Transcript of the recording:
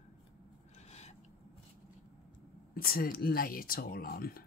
to lay it all on.